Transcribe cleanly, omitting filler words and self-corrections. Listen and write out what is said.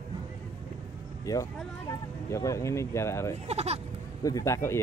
Yo. Yo koyo ngene iki arek-arek. Ku ditakoki.